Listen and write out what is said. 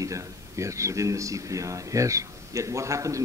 Leader Yes. within the CPI. Yes. Yet what happened in